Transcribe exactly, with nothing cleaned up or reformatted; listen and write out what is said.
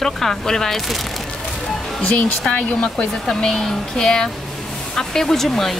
Trocar. Vou levar esse aqui. Gente, tá aí uma coisa também que é apego de mãe.